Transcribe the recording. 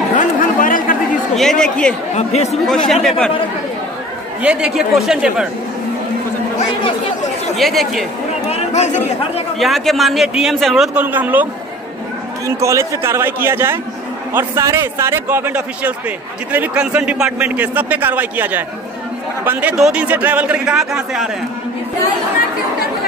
Viral कर दीजिए इसको। ये देखिए क्वेश्चन पेपर, ये देखिए क्वेश्चन पेपर, ये देखिए। यहाँ के माननीय डीएम से अनुरोध करूंगा हम लोग कि इन कॉलेज पे कार्रवाई किया जाए और सारे गवर्नमेंट ऑफिशियल्स पे, जितने भी कंसर्न डिपार्टमेंट के, सब पे कार्रवाई किया जाए। बंदे 2 दिन से ट्रैवल करके कहाँ कहाँ से आ रहे हैं।